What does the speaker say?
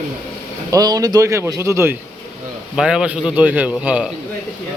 ও উনি দই খাইবো, শুধু দই। ভাই আবার শুধু দই খাইবো। হ্যাঁ।